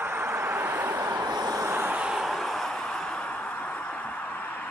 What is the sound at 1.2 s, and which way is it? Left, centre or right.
Vehicle, right.